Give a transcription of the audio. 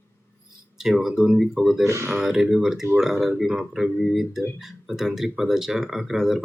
हे बघा, 2 वीक अगोदर रेल्वे भरती बोर्ड RRB मार्फत विविध तांत्रिक पदाच्या 11,000.